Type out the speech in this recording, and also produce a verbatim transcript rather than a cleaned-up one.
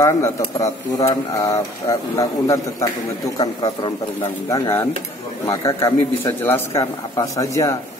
Atau peraturan undang-undang tentang pembentukan peraturan perundang-undangan, maka kami bisa jelaskan apa saja.